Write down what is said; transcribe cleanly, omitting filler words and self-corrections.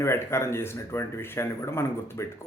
వెటకారం చేసినటువంటి విషయాన్ని కూడా మనం గుర్తుపెట్టుకోవాలి.